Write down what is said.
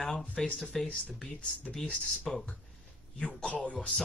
Now, face to face, the beast spoke. You call yourself.